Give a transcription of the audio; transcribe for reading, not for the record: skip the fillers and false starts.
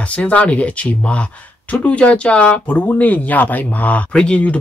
စဉ်းစားနေတဲ့အချိန်မှာ ထူးထူးခြားခြား ဗုဒ္ဓဟူးနေ့ညပိုင်းမှာ Breaking News။